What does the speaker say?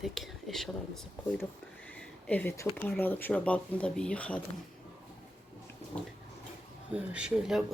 Eşyalarımızı koyduk. Evi toparladım. Şurada balkonu da bir yıkadım. Şöyle.